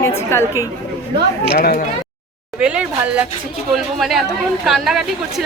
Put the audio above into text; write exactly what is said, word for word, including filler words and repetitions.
নিয়েছি কালকেই। বেলের ভাল লাগছে, কি বলবো, মানে এতক্ষণ কান্নাকাটি করছিলাম।